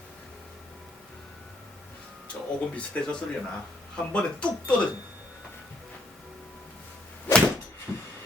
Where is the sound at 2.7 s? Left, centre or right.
Centre.